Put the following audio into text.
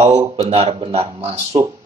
Benar-benar masuk.